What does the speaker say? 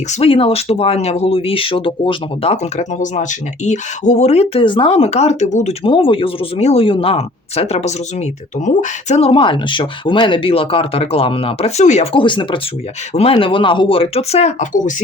Свої налаштування в голові щодо кожного, да, конкретного значення. І говорити з нами карти будуть мовою, зрозумілою нам. Це треба зрозуміти. Тому це нормально, що в мене біла карта рекламна працює, а в когось не працює. В мене вона говорить оце, а в когось.